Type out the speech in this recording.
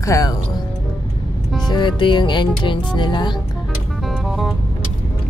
So, ito yung entrance nila.